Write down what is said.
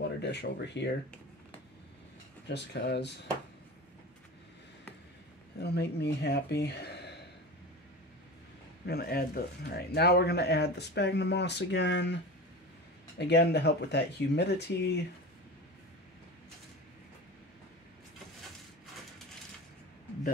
Water dish over here, just cause it'll make me happy. We're gonna add the, all right, now we're gonna add the sphagnum moss again. Again, to help with that humidity.